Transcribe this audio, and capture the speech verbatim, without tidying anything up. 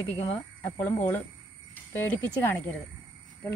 പേടിപ്പിക്കുമ്പോൾ എപ്പോഴും ബോള് പേടിപ്പിച്ച് കാണിക്കരുത്.